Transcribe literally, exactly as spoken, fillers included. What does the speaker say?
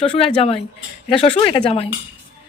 শ্বশুর আর জামাই, এটা শ্বশুর, এটা জামাই।